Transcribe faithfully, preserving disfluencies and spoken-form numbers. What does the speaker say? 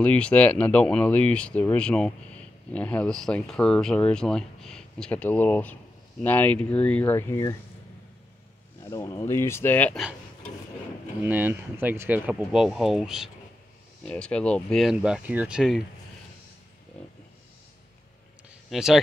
Lose that, and I don't want to lose the original, you know how this thing curves originally. It's got the little ninety degree right here. I don't want to lose that. And then I think it's got a couple bolt holes. Yeah, it's got a little bend back here too. But, and it's actually